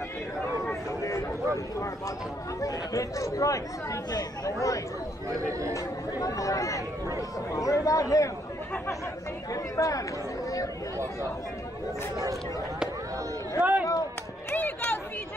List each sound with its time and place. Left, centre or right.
2.6 s speech: left
9.5 s speech: left
13.6 s a sound: centre
14.5 s chatter: left